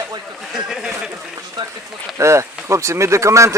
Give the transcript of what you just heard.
Хлопці, медикаменти.